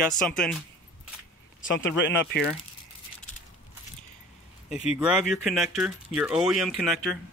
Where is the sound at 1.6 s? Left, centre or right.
Left.